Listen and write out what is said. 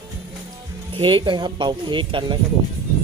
เค้กนะครับ เป่าเค้กกันนะครับผม